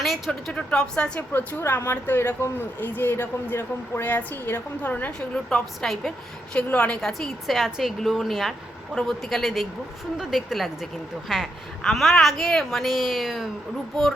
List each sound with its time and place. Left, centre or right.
0.3 s speech: centre
1.3 s speech: left
7.0 s a woman's voice: centre